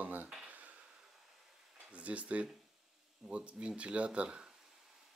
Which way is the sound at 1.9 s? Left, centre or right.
Right.